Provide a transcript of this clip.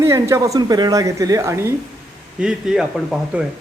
यांच्यापासून प्रेरणा घेतलेली आणि ही ती आपण पाहतोय.